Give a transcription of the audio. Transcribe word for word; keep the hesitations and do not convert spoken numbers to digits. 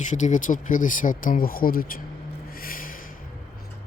тисяча дев'ятсот п'ятдесят там виходить.